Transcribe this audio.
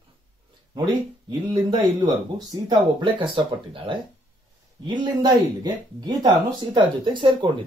ನೋಡಿ, ಇಲ್ಲಿಂದ ಇಲ್ಲಿವರೆಗೂ ಸೀತಾ ಒಬ್ಳೆ ಕಷ್ಟಪಟ್ಟಿದ್ದಾಳೆ, ಇಲ್ಲಿಂದ ಇಲ್ಲಿಗೆ ಗೀತಾನು ಸೀತಾ ಜೊತೆ ಸೇರ್ಕೊಂಡಿದ್ದಾಳೆ.